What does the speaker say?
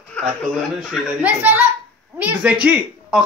Akıllının şeyleri. Mesela bir Zeki.